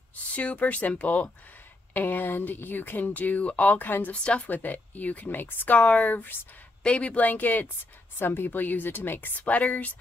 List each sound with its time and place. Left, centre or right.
0.3 s speech: left
2.0 s speech: left
4.1 s speech: centre
4.5 s speech: left
5.8 s speech: left
6.8 s speech: centre